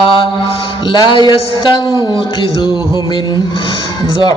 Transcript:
লা ইয়াস্তানকিযুহু মিন।